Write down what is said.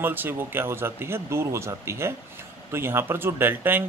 से वो क्या हो जाती है, दूर हो जाती है। तो यहाँ पर जो डेल्टा एंगल।